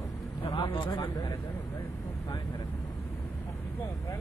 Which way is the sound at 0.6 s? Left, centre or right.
Left.